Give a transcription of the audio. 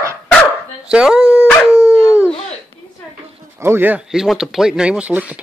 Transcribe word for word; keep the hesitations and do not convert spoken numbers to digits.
Say, oh! Look, he's trying to go for Oh yeah, he's wants the plate. Now he wants to lick the plate.